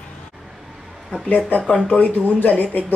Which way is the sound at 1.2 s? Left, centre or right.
Left.